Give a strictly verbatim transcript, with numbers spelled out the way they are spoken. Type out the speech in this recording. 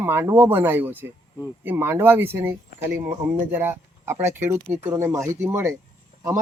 માંડવો બનાવ્યો છે, એ માંડવા વિશેની ખાલી અમને જરા આપણા ખેડૂત મિત્રોને માહિતી મળે. આમાં.